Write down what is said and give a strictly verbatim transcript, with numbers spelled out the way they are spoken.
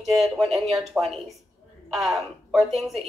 Did when in your twenties, um, or things that